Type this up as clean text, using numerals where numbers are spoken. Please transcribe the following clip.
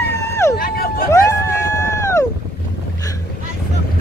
Woo!